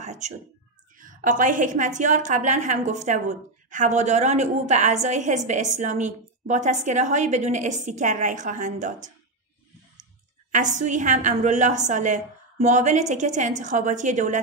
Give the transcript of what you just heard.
شد. آقای حکمتیار قبلا هم گفته بود هواداران او و اعضای حزب اسلامی با تذکره های بدون استیکر رأی خواهند داد. از سویی هم امرالله صالح، معاون تکت انتخاباتی دولت.